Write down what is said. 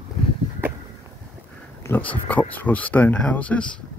Lots of Cotswold stone houses.